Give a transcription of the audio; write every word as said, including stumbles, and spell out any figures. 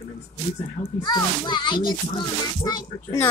No, but I get to go on that side? No.